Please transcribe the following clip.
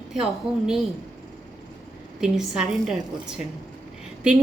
অহং নেই, তিনি সারেন্ডার করছেন। তিনি।